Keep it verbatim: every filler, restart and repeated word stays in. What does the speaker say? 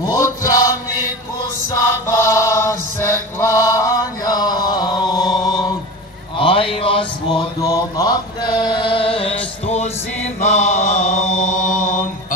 U travniku sabah se klanjao, Ajvaz vodom abdest uzimao.